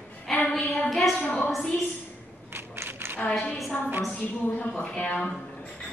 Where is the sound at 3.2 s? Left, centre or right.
Centre.